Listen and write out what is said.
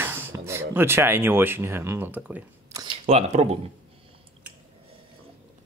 Гонорар. Ну, чай не очень, ну, такой. Ладно, пробуем.